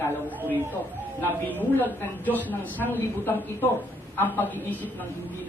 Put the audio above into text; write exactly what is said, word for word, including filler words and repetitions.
Pangalawang Korinto, na binulag ng Diyos ng sanglibutang ito ang pag-iisip ng hindi.